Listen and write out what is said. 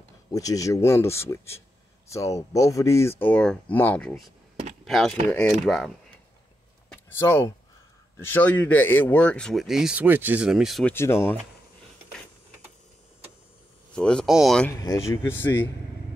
which is your window switch. So both of these are modules, passenger and driver. So to show you that it works with these switches, let me switch it on. So it's on, as you can see.